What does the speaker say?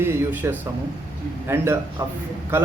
Use చేస్తాము. And colour.